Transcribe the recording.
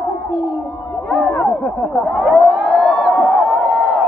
To see.